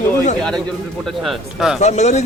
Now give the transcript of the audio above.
আরেকজন রিপোর্ট আছে, হ্যাঁ।